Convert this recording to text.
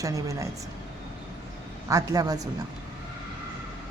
विणायचं आतल्या बाजूला.